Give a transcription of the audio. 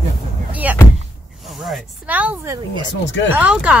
Yep. All right. Smells really good. Ooh, it smells good. Oh god.